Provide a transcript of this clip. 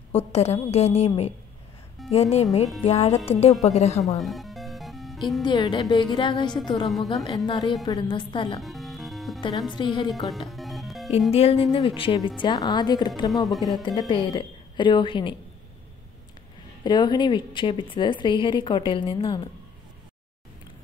ഉത്തരം ഗനീമീഡ്. ഗനീമീഡ് വ്യാഴത്തിന്റെ ഉപഗ്രഹമാണ്. ഇന്ത്യയുടെ ബഹിരാകാശ തുറമുഖം എന്നറിയപ്പെടുന്ന സ്ഥലം? ഉത്തരം ശ്രീഹരിക്കോട്ട. ഇന്ത്യയിൽ നിന്ന് വിക്ഷേപിച്ച ആദ്യ കൃത്രിമ ഉപഗ്രഹത്തിന്റെ പേര്? രോഹിണി. രോഹിണി വിക്ഷേപിച്ചത് ശ്രീഹരിക്കോട്ടയിൽ നിന്നാണ്.